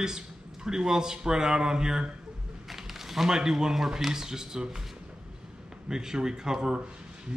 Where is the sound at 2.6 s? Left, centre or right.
Centre.